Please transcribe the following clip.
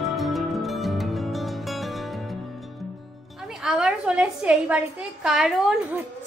আমি আবারও চলে এসেছি এই বাড়িতে, কারণ হচ্ছে